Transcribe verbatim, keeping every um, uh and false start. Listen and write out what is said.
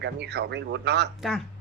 ก็มีเขาไม่หลุดเนาะ จ้ะ